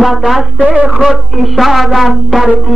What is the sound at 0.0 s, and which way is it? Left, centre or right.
Music, centre.